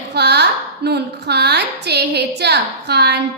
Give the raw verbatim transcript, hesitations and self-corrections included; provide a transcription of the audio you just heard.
खा नून खान चे हे चा खान।